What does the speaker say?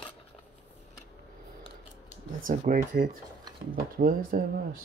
That's a great hit, but where is the reverse?